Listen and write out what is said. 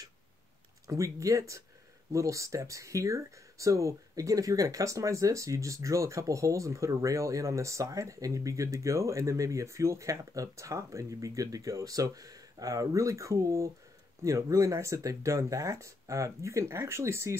We get little steps here. So again, if you're going to customize this, you just drill a couple holes and put a rail in on this side and you'd be good to go. And then maybe a fuel cap up top and you'd be good to go. So really cool, you know, really nice that they've done that. You can actually see